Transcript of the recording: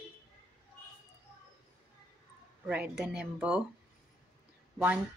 Write the number 1,